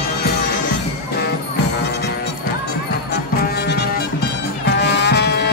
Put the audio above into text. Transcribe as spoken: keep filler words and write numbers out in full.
(no speech)